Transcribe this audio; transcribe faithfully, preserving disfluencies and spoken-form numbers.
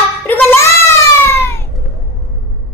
ดูกันเลย